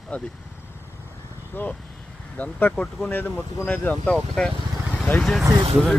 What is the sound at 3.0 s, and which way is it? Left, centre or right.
Speech, left.